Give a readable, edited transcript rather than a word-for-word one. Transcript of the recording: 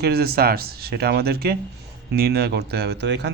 যে চার্জ সেটা আমাদেরকে নির্ণয় করতে হবে। তো এখান।